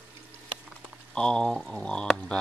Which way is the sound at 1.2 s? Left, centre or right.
Centre.